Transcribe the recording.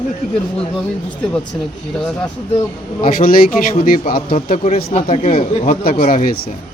আমি কি করে বলবো, আমি বুঝতে পারছি না কি আসলে। আসলেই কি সুদীপ আত্মহত্যা করেছে না তাকে হত্যা করা হয়েছে?